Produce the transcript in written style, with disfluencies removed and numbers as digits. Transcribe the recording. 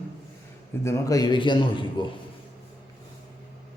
ഇതിനെ കൈവയ്ക്കാൻ നോക്കിക്കോ.